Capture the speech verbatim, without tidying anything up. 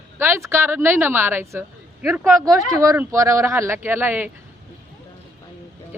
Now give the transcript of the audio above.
काहीच कारण नाही ना मारायचं. किरकोळ गोष्टीवरून पोरावर हल्ला केला आहे.